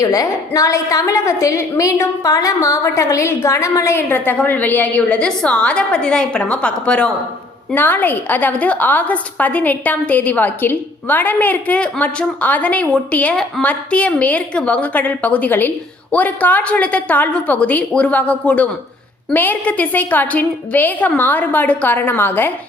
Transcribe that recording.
நாளை தமிழகத்தில் மீண்டும் பல மாவட்டங்களில் கனமழை என்ற தகவல் வெளியாகியுள்ளது. ஸோ அதை பற்றி தான் இப்போ நம்ம பார்க்க போகிறோம். நாளை, அதாவது ஆகஸ்ட் 18ஆம் தேதி வாக்கில் வடமேற்கு மற்றும் அதனை ஒட்டிய மத்திய மேற்கு வங்கக்கடல் பகுதிகளில் ஒரு காற்றழுத்த தாழ்வு பகுதி உருவாகக்கூடும். மேற்கு திசை காற்றின் வேக மாறுபாடு காரணமாக